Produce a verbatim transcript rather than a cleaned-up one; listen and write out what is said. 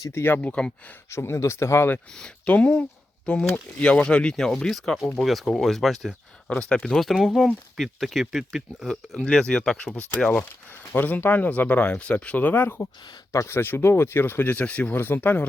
Сіти яблукам, щоб вони достигали. Тому, тому я вважаю, літня обрізка обов'язково. Ось, бачите, росте під гострим углом, під такі, під, під е, лезвие так, щоб стояло горизонтально, забираємо, все пішло доверху. Так, все чудово, ті розходяться всі в горизонталь.